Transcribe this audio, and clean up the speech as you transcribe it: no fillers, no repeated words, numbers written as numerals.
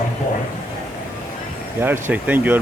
Gerçekten.